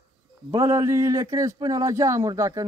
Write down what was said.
Bălăliile cresc până la geamuri dacă